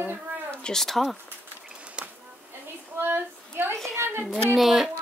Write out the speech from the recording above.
just talk. The name.